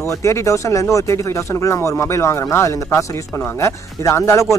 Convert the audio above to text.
ஒரு 30,000லேருந்து ஒரு 35,000க்குள்ள நம்ம ஒரு மொபைல் வாங்குறோம்னா அதில் இந்த ப்ராசஸர் யூஸ் பண்ணுவாங்க. இது அந்த அளவுக்கு ஒரு